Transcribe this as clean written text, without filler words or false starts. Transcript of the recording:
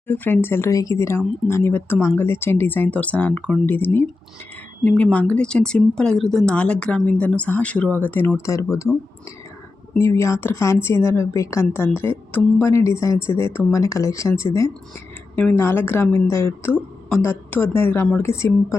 Friends, ಎಲ್ಲರೂ ಹೇಗಿದ್ದೀರಾ? ನಾನಿವತ್ತು ಮಾಂಗಲ್ಯ ಚೈನ್ ಡಿಸೈನ್ ತೋರ್ಸೋಣ ಅಂದ್ಕೊಂಡಿದ್ದೀನಿ. ನಿಮಗೆ ಮಾಂಗಲ್ಯ ಚೈನ್ ಸಿಂಪಲ್ ಆಗಿರೋದು 4 ಗ್ರಾಮಿಂದನೂ ಸಹ ಶುರುವಾಗುತ್ತೆ. ನೋಡ್ತಾ ಇರ್ಬೋದು ನೀವು. ಯಾವ ಥರ ಫ್ಯಾನ್ಸಿ ಏನಾದ್ರು ಬೇಕಂತಂದರೆ ತುಂಬಾ ಡಿಸೈನ್ಸ್ ಇದೆ, ತುಂಬಾ ಕಲೆಕ್ಷನ್ಸ್ ಇದೆ. ನಿಮಗೆ 4 ಗ್ರಾಮಿಂದ ಹಿಡಿದು ಒಂದು 10-15 ಗ್ರಾಮ್ ಒಳಗೆ ಸಿಂಪಲ್.